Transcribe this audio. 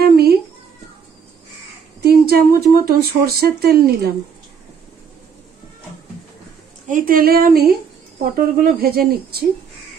আমি 3 চামচ মতন সর্ষের তেল নিলাম। এই তেলে আমি পটলগুলো ভেজে নিচ্ছি।